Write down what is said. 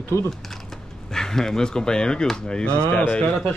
Tudo? Meus companheiros que usam. Aí esses caras aí. Os caras tá.